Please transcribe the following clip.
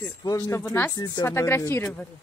Чтобы нас сфотографировали.